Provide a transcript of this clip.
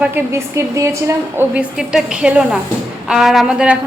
বাবাকে বিস্কিট দিয়েছিলাম, ও বিস্কিটটা খেলো না। আর আমাদের এখন।